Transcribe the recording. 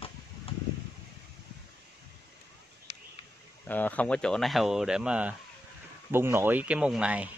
Không có chỗ nào để mà bung nổi cái mùng này.